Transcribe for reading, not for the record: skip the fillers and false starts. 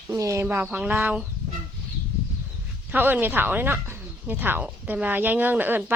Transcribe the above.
แม่บ่าวผังลาว เขาเอิ้นแม่เฒ่าเลยเนาะแม่เฒ่าแต่ว่ายายเงิงน่ะเอิ้นป